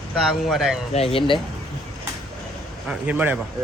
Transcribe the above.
ตางัวแดง ได้เห็นเด้ อ่ะเห็นบ่ได้ปะ